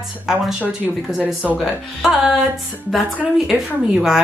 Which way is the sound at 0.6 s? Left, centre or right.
Right.